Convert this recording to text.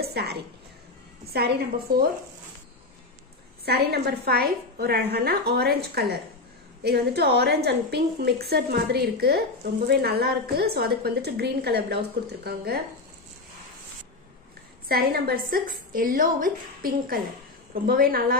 Saree. Saree number 4. Saree number 5 ஒரு அழகான orange colour. இது வந்துட்டு orange and pink mixed மாதிரி இருக்கு. ரொம்பவே நல்லா இருக்கு. ஸோ அதுக்கு வந்துட்டு green colour blouse கொடுத்துருக்காங்க. Saree number 6 yellow with pink colour. ரொம்பவே நல்லா.